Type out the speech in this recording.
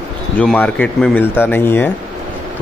जो मार्केट में मिलता नहीं है।